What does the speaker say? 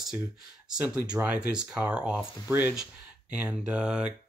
To simply drive his car off the bridge and